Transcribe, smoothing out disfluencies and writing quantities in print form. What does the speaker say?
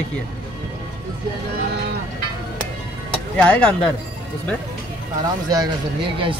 देखिए, ये आएगा अंदर उसमें? आराम से आएगा सर। ये क्या?